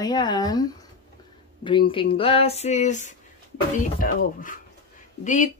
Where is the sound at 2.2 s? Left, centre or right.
Left.